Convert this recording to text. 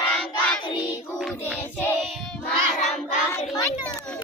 કાકરી કૂદે છે, મારામ કાકરી.